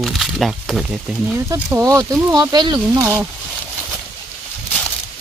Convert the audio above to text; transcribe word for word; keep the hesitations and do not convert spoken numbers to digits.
Đặt cửa để tên. Nếu thấp phố tôi mua bé lửng nó.